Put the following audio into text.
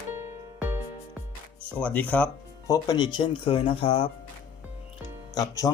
สวัสดีครับ พบกันอีกเช่นเคยนะครับ กับช่อง